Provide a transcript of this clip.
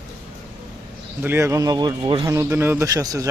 দুলিয়া গঙ্গাপুর বোরহানউদ্দিনের উদ্দেশ্যে আছে।